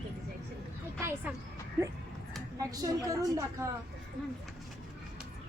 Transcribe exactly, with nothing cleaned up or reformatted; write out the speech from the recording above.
काय सांग. ॲक्शन करून दाखवा.